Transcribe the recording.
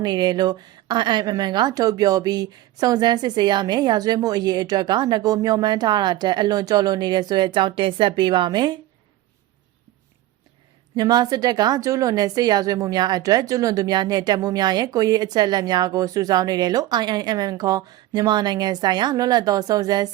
နေတယ်လို့ IIMM ကထုတ်ပြောပြီးစုံစမ်းစစ်ဆေးရမယ့်ရာဇဝတ်မှုအရေးအတွက်ကငကိုမျှော်မှန်းထားတာထက်အလွန်ကျော်လွန်နေတယ်ဆိုတဲ့အကြောင်းတင်ဆက်ပေးပါမယ်။မြန်မာစစ်တပ်ကကျူးလွန်တဲ့စစ်ရာဇဝတ်မှုများအတွက်ကျူးလွန်သူများနဲ့တပ်မှူးများရဲ့ကိုယ်ရေးအချက်အလက်များကိုစုဆောင်းနေတယ်လို့ IIMM ခေါ်မြန်မာနိုင်ငံဆိုင်ရာလွတ်လပ်သောစုံစမ်း